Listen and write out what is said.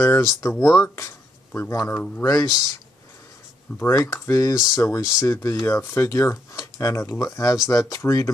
There's the work. We want to erase, break these so we see the figure, and it has that three.